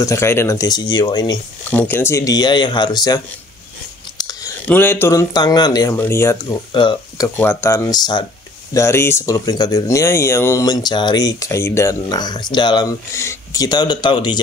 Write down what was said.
Kaiden nanti si Jiwo ini. Kemungkinan sih dia yang harusnya mulai turun tangan ya, melihat kekuatan dari 10 peringkat dunia yang mencari Kaiden. Nah, dalam kita udah tahu di